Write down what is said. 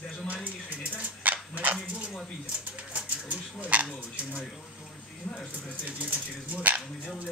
Даже малейшая деталь, мать мне голову отвинтит. Лучше твою голову, чем мою. Знаю, что предстоит ехать через море, но мы делали.